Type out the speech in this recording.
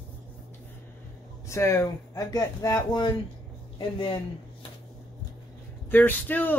So I've got that one, and then there's still